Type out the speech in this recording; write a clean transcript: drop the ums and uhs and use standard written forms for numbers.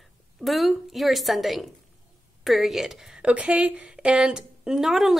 Boo, you're sending. Period. Okay? And not only